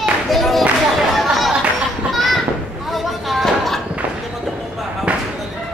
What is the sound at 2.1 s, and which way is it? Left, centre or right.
Children playing, centre.